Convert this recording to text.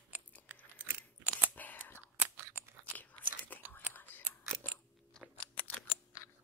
Espero que vocês tenham relaxado.